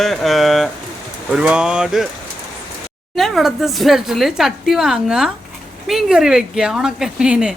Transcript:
ഒരുപാട്. പിന്നെ ഇവിടുത്തെ സ്പെഷ്യല് ചട്ടി വാങ്ങുക, മീൻ കറി വെക്കുക, ഉണക്ക മീൻ.